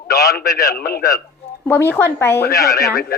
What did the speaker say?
ดอนไปเนี่ยมันก็ บ่มีคนไป บ่ได้ เฮ็ดหยัง อะไรไป